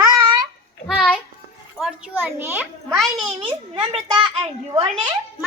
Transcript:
Hi. Hi. What's your name? My name is Namrata and your name?